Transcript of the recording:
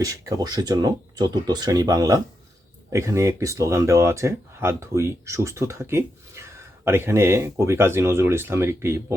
শিক্ষাবর্ষের জন্য চতুর্থ শ্রেণী বাংলা। এখানে একটি স্লোগান দেওয়া আছে, হাত ধুই সুস্থ থাকি। আর এখানে কবি কাজী নজরুল ইসলামের একটি